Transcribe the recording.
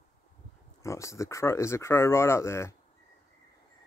Right, so the crow, there's a crow right up there.